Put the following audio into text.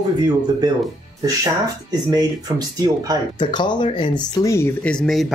Overview of the build. The shaft is made from steel pipe. The collar and sleeve is made